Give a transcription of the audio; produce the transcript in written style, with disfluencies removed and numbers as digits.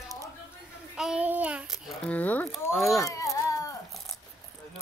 Oh yeah.